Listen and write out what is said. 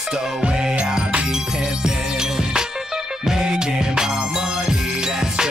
The way I be pimpin', making my money, that's